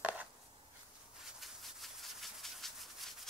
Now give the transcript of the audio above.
(no speech)